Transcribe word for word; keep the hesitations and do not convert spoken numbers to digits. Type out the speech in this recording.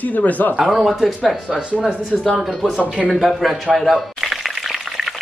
See the result. I don't know what to expect. So as soon as this is done, I'm gonna put some cayenne pepper and try it out.